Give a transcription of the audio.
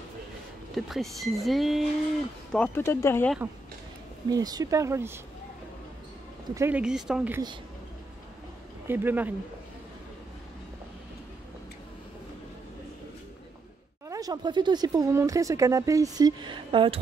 De préciser, bon, peut-être derrière, mais il est super joli. Donc là, il existe en gris et bleu marine. Voilà, j'en profite aussi pour vous montrer ce canapé ici.